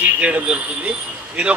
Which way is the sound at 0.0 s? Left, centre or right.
Right.